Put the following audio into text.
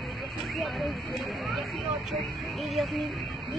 2017, 2018 y 2000.